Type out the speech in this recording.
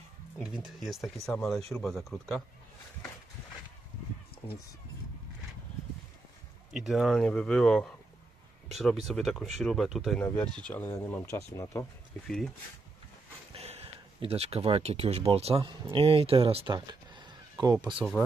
Gwint jest taki sam, ale śruba za krótka. Więc idealnie by było przerobić sobie taką śrubę tutaj, nawiercić, ale ja nie mam czasu na to w tej chwili. I dać kawałek jakiegoś bolca. I teraz tak, koło pasowe.